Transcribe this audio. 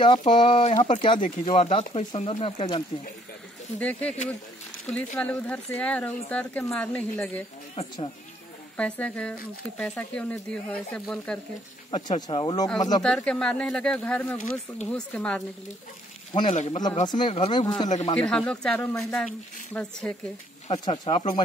आप यहाँ पर क्या देखी जो वारदात हुई इस संदर्भ में आप क्या जानती हैं? देखे कि वो पुलिस वाले उधर से आए और उतर के मारने ही लगे। अच्छा। पैसे के कि पैसा क्यों नहीं दिए हो ऐसे बोल करके। अच्छा, वो लोग मतलब उतर के मारने ही लगे, घर में घुस घुस के मारने के लिए होने लगे, मतलब घर में घुसने लगे मारने। फिर हम लोग चारों महिला बस छेके। अच्छा, आप लोग।